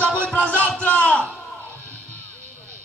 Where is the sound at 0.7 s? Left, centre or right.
Left.